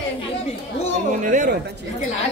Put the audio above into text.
El monedero.